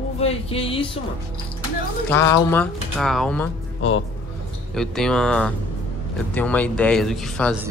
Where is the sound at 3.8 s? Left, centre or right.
Left.